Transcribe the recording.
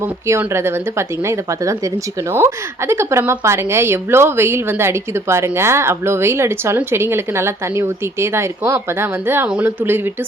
முக்கியன்றதை வந்து பார்த்திங்கன்னா இதை பார்த்து தான் தெரிஞ்சுக்கணும். அதுக்கப்புறமா பாருங்கள், எவ்வளோ வெயில் வந்து அடிக்குது பாருங்கள். அவ்வளோ வெயில் அடித்தாலும் செடிங்களுக்கு நல்லா தண்ணி ஊற்றிட்டே தான் இருக்கும். அப்போ தான் வந்து அவங்களும் துளிர் விட்டு.